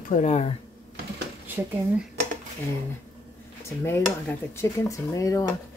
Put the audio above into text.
Put our chicken and tomato. I got the chicken, tomato.